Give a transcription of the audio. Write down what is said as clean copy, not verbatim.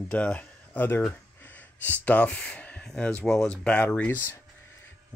other stuff, as well as batteries.